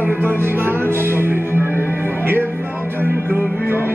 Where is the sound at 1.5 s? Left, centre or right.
Left.